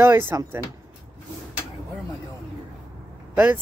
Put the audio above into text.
Always something. All right, where am I going here? But it's